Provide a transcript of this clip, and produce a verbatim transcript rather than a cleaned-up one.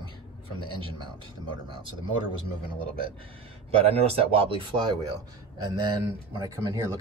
From the engine mount, the motor mount. So the motor was moving a little bit. But I noticed that wobbly flywheel. And then when I come in here, look